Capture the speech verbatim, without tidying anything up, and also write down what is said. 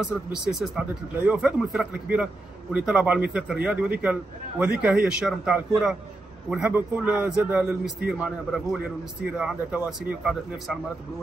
خسرت بال CSS تعدت البلاي اوف. هذو من الفرق الكبيرة واللي تلعب على الميثاق الرياضي، وذيك وذيك هي ال charme تاع الكره. ونحب نقول زاد للمستير معناها برافو، لأنه المستير عندها توا سنين قاعدة تنافس على المراتب الأولى.